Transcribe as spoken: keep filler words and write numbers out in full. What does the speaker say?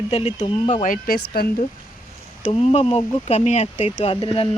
ಗಿಡದಲ್ಲಿ ತುಂಬ white place ಬಂದು ತುಂಬ ಮೊಗ್ಗು ಕಮ್ಮಿ ಆಗ್ತಾಯಿತ್ತು. ಆದರೆ ನಾನು.